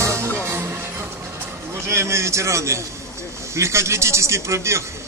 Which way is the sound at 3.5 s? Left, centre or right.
Right.